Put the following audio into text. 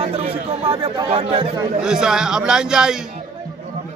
Ndeysaan Ablaye Ndiaye.